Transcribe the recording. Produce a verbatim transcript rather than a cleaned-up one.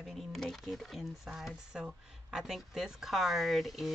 Any naked insides. So I think this card is.